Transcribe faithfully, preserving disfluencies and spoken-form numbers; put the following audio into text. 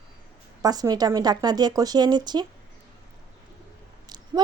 পাঁচ মিনিট আমি ঢাকনা দিয়ে কষিয়ে নিচ্ছি।